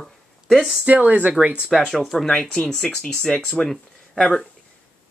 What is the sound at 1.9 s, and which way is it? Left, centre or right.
Speech, centre.